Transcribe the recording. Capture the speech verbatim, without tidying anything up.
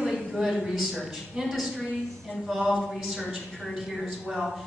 Good research. Industry-involved research occurred here as well.